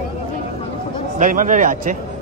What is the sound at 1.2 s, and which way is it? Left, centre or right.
Speech, right.